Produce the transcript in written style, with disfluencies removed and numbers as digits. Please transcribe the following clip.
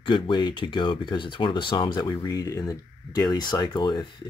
good way to go because it's one of the Psalms that we read in the daily cycle. If